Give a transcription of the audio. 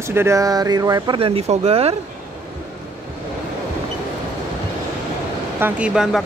Sudah ada rear wiper dan defogger. Tangki bahan bakar.